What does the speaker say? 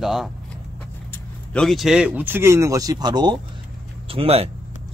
여기 제 우측에 있는 것이 바로 정말